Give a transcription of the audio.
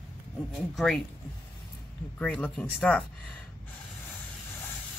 Great, great looking stuff.